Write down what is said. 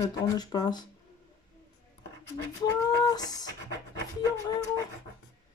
Ohne Spaß. Was? 4 Euro?